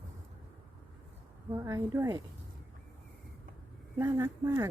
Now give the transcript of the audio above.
วัวไอด้วย น่ารักมาก